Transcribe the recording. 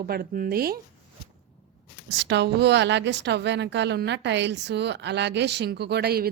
పడుతుంది. స్టవ్ అలాగే స్టవ్ వెనకాల ఉన్న టైల్స్ అలాగే షింక్ కూడా ఈ.